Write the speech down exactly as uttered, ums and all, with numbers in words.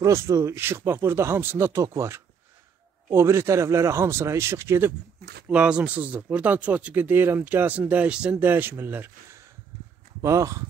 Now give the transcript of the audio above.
Prosto işıq bax burada hamısında tok var. O biri tərəflərə hamısına işıq gedib lazımsızdır. Buradan çox ki deyirəm gəlsin dəyişsin, dəyişmirlər. Bax.